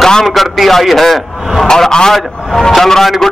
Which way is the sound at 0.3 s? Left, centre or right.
Centre.